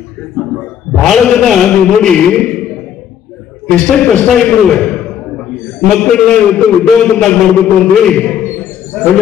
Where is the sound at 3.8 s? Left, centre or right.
Centre.